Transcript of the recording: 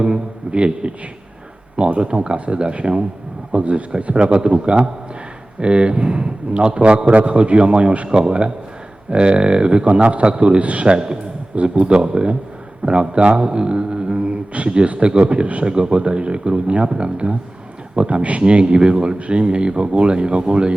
Wiedzieć. Może tą kasę da się odzyskać. Sprawa druga, no to akurat chodzi o moją szkołę. Wykonawca, który zszedł z budowy, prawda, 31 bodajże grudnia, prawda, bo tam śniegi były olbrzymie i w ogóle, i w ogóle.